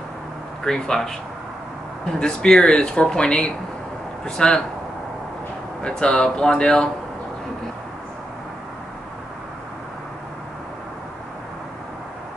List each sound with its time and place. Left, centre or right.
0.7 s speech: centre
2.1 s speech: centre
5.8 s speech: centre